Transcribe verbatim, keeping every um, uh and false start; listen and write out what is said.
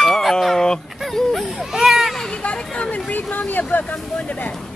Uh-oh. Yeah, you gotta come and read mommy a book. I'm going to bed.